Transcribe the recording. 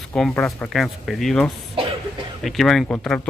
Compras, para que hagan sus pedidos. Aquí van a encontrar